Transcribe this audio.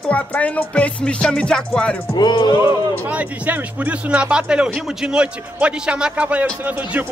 Tô atraindo peixe, me chame de aquário. Fala de gêmeos, por isso na batalha eu rimo de noite. Pode chamar cavaleiro, sinal zodíaco.